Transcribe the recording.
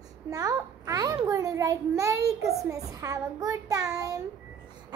Now I am going to write Merry Christmas. Have a good time.